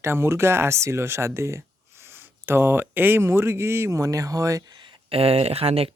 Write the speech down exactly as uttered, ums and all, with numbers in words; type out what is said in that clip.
একটা মুরগা আসছিল সাদে। তো এই মুরগি মনে হয় এখানে।